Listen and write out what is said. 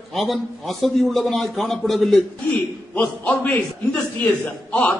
அவன் அசதியுள்ளவனாய் காணப்படவில்லை. He was always industrious or